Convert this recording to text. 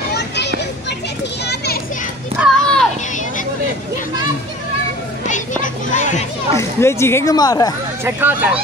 ये चीखे क्यों मार रहा है? छक्का।